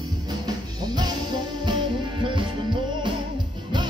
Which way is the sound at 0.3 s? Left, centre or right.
Centre.